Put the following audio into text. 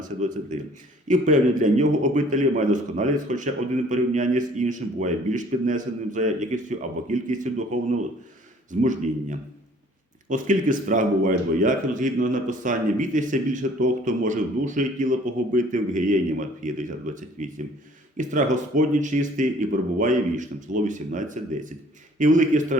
23. І певні для нього обителі має досконалість, хоча один в порівнянні з іншим буває більш піднесеним за якістю або кількістю духовного змужніння. Оскільки страх буває двояким, згідно з написанням, бійтеся більше того, хто може в душу і тіло погубити в геєні, Матфія 10:28. І страх Господній чистий, і перебуває вічним, Псалом 18:10. І великий страх.